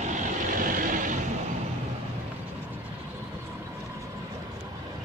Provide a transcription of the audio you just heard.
(no speech)